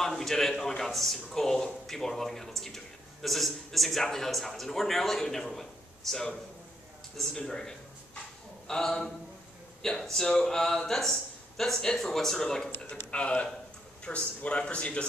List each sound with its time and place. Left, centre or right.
0.0 s a man's voice: centre
13.1 s a man's voice: left